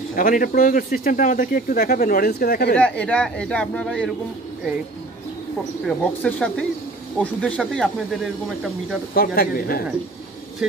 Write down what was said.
এখন এটা প্রয়োগের সিস্টেমটা আমাদেরকে একটু দেখাবেন, অডিয়েন্সকে দেখাবেন। এটা এটা এটা আপনারা এরকম বক্সের সাথেই, ওষুধের সাথেই আপনাদের এরকম একটা মিটার থাকবে। হ্যাঁ। সেই।